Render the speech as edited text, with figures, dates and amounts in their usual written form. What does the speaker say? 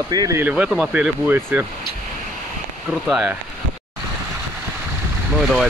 Отеле или в этом отеле будете. Крутая. Ну и давайте.